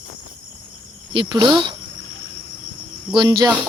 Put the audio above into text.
ఇప్పుడు గొంజాకు.